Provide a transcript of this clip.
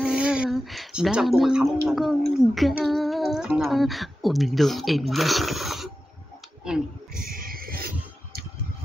진짬뽕을 다 먹다니. 건가? 장난 아니야. 오늘도 애미야식. 응.